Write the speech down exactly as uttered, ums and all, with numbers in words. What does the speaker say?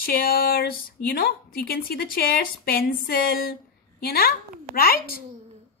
Chairs, you know, you can see the chairs, pencil, you know, right?